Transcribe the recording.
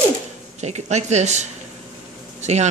Take it like this. See how